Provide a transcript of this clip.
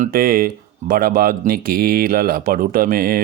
అంటే బడబాగ్ని కీలల పడుటమే.